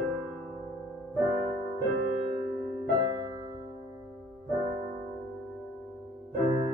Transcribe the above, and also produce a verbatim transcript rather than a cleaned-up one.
(no speech)